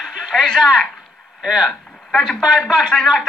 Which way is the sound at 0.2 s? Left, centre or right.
Centre.